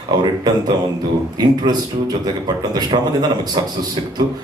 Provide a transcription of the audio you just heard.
ಅವ್ರು ಇಟ್ಟಂತ ಒಂದು ಇಂಟ್ರೆಸ್ಟು ಜೊತೆಗೆ ಪಟ್ಟಂತ ಶ್ರಮದಿಂದ ನಮಗೆ ಸಕ್ಸಸ್ ಸಿಕ್ತು.